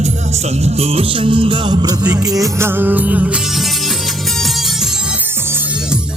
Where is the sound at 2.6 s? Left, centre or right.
Right.